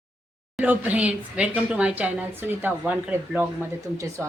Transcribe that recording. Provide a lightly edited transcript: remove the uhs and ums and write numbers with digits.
Hello friends, welcome to my channel Sunita Wankhede ब्लॉगमध्ये तुमचे स्वागत.